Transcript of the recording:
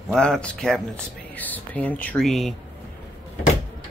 Lots of cabinet space. Pantry.